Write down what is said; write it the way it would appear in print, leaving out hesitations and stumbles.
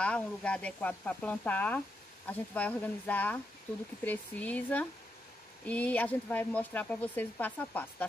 Um lugar adequado para plantar. A gente vai organizar tudo que precisa e a gente vai mostrar para vocês o passo a passo, tá